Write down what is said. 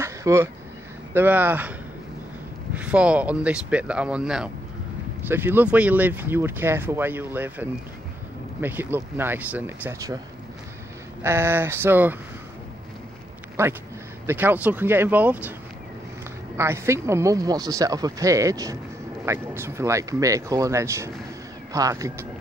But there are 4 on this bit that I'm on now. So if you love where you live, you would care for where you live and make it look nice and etc. So, like, the council can get involved. I think my mum wants to set up a page, like something like Make Hollinedge Park.